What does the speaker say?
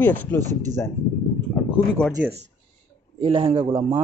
Exclusive design আর খুবই gorgeous এই লেহেঙ্গাগুলো।